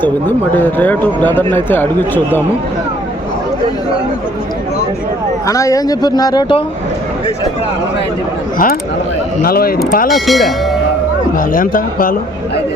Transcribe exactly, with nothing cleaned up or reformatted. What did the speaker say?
ఉంది. మరి రేటు బ్రదర్ని అయితే అడిగి చూద్దాము. అన్నా, ఏం చెప్పారు నా రేటు? ఆ? నలభై ఐదు. పాలా చూడా? పాలు ఎంత పాలు?